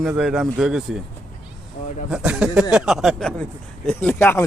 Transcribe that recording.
এটা আমি ধুয়ে গেছি।